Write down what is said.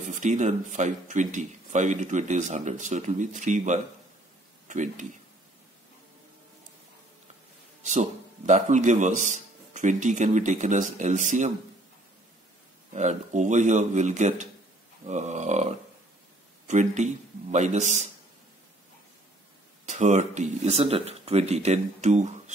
15 and 5 20. 5 into 20 is 100. So it will be 3 by 20. So that will give us 20 can be taken as LCM, and over here we'll get 20 minus 30, isn't it? 20, 10, 2.